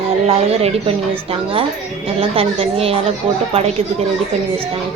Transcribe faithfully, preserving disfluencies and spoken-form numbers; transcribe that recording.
எல்லாருக்கும் ரெடி பண்ணி வச்சிட்டாங்க. எல்லாம் தனித்தனியாக இலை போட்டு படைக்கிறதுக்கு ரெடி பண்ணி வச்சிட்டாங்க.